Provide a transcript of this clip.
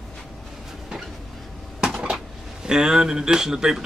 And in addition to the paper